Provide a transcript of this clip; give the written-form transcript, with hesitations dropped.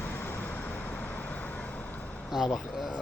Ha bak.